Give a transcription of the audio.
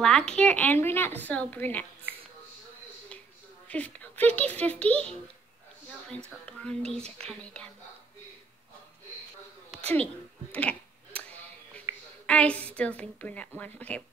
Black hair and brunette, so brunettes. 50-50? No offense, but blondies are kind of dumb. To me. Okay. I still think brunette won. Okay.